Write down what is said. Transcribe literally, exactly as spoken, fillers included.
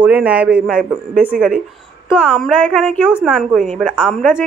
করে নেয় বেসিক্যালি। তো আমরা এখানে কেউ স্নান করিনি, এবার আমরা যে।